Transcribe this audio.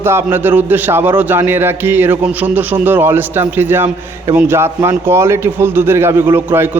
আপনাদের উদ্দেশ্যে আবারও জানিয়ে রাখি, এরকম সুন্দর সুন্দর হলস্টাইন ফ্রিজিয়ান এবং জাতমান কোয়ালিটি ফুল দুধের গাভীগুলো ক্রয় করতে।